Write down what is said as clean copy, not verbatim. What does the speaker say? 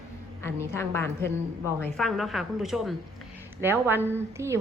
อันนี้ทางบ้านเพิ่นบอกให้ฟังเนาะค่ะคุณผู้ชม แล้ววันที่